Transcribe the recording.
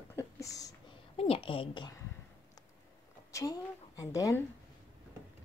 Nice. Unya egg. Ching. And then